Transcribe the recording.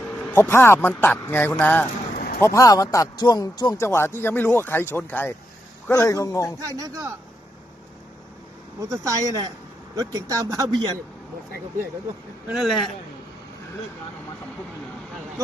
เพราะภาพมันตัดไงคุณนะเพราะภาพมันตัดช่วงจังหวะที่ยังไม่รู้ว่าใครชนใคร ก็เลยงง ถ้าอย่างนั้นก็ มอเตอร์ไซค์แหละรถเก๋งตามมาเบียด มอเตอร์ไซค์ก็เบียดก็ด้วย นั่นแหละ เลิกงานออกมา2 ทุ่มเลยนะ